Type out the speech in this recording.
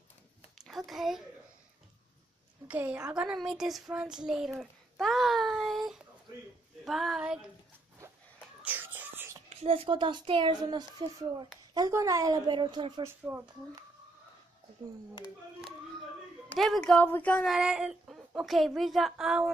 Okay. Okay, I'm gonna meet these friends later. Bye. Bye. Let's go downstairs on the fifth floor. Let's go on the elevator to the first floor. There we go. We're gonna. Okay, we got.